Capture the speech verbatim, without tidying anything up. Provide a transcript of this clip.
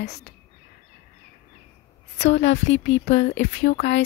So lovely people, if you guys